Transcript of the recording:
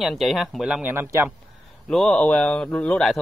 Nha anh chị ha, 15.500. Lúa đại.